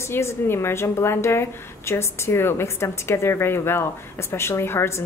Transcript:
Use an immersion blender just to mix them together very well, especially herbs.